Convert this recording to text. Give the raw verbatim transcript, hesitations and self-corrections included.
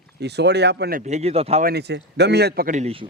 એ સોડી આપણને ભેગી તો થવાની છે, ગમે એ જ પકડી લઈશું.